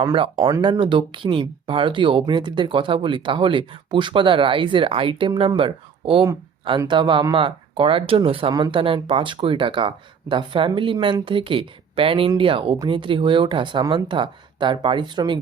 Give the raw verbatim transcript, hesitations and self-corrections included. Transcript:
আমরা অন্যান্য দক্ষিণী ভারতীয় অভিনেত্রীদের কথা বলি, তাহলে পুষ্পা দ্য রাইজের আইটেম নাম্বার ওম আন্তাভা আম্মা করার জন্য সামান্থা নেন পাঁচ কোটি টাকা। The family man থেকে প্যান ইন্ডিয়া অভিনেত্রী হয়ে ওঠা সামান্থা তার পারিশ্রমিক।